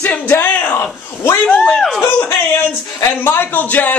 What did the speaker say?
Him down. Weevil went two hands, and Michael Jazz.